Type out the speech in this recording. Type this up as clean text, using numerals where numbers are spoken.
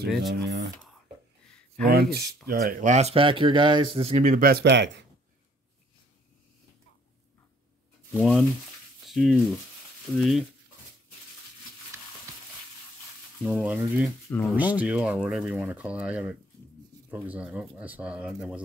Bitch. Yeah. All right, last pack here, guys. This is gonna be the best pack. 1, 2, 3. Normal energy. Normal. Or steel, or whatever you want to call it. I gotta focus on it. Oh, I saw it. That wasn't.